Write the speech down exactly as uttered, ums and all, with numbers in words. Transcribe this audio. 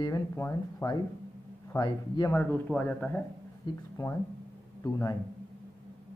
Seven point five five, ये हमारा दोस्तों आ जाता है six point two nine.